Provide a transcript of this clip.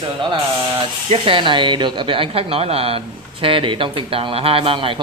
Đó là chiếc xe này được anh khách nói là xe để trong tình trạng là 2-3 ngày.